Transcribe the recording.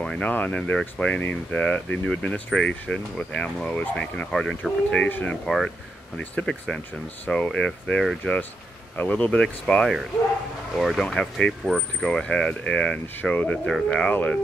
Going on, and they're explaining that the new administration with AMLO is making a harder interpretation in part on these tip extensions. So if they're just a little bit expired or don't have paperwork to go ahead and show that they're valid,